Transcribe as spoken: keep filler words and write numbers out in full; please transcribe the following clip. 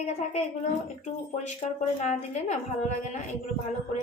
লেগে থাকে, এগুলো একটু পরিষ্কার করে না দিলে না ভালো লাগে না। এগুলো ভালো করে।